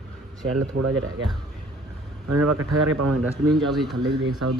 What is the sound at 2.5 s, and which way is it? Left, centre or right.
Speech, right.